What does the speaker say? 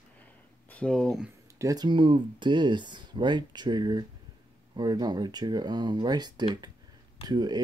So you have to move this right trigger, or not right trigger, right stick to